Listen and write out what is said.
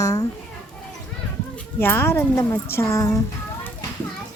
யார் அந்த மச்சான்?